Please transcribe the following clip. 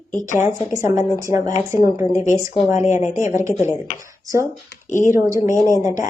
ఈ క్యాన్సర్కి సంబంధించిన వ్యాక్సిన్ ఉంటుంది, వేసుకోవాలి అని అయితే ఎవరికీ తెలియదు. సో ఈరోజు మెయిన్ ఏంటంటే